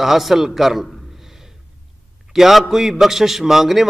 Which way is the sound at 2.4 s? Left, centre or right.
Centre.